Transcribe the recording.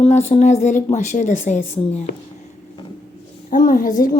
Bundan sonra hazırlık maçları da sayılsın ya. Ama hazırlık